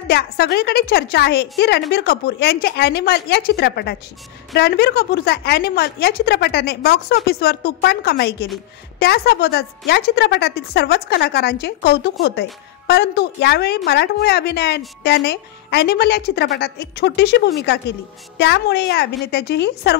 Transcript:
सध्या सगळीकडे चर्चा आहे ती रणबीर कपूर यांच्या ॲनिमल या चित्रपटाची. रणबीर कपूरचा ॲनिमल या चित्रपटाने बॉक्स ऑफिसवर तुफान कमाई केली. त्यासोबतच या चित्रपटातील सर्वच कलाकारांचे कौतुक होत आहे. परंतु यावेळी मराठमोळ्या अभिनेत्याने ॲनिमल या चित्रपटात एक छोटीशी भूमिका केली, त्यामुळे या अभिनेत्याचेही सर्व.